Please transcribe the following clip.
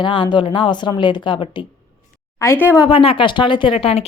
ఆందోళన అవసరం లేదు కాబట్టి. అయితే బాబా, నా కష్టాలు తీరటానికి.